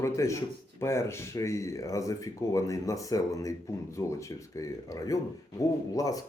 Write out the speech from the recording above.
Про те, що перший газифікований населений пункт Золочівського району був Ласк.